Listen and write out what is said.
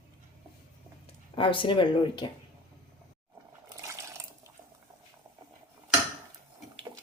ആവശ്യത്തിന് വെള്ളം ഒഴിക്കാം.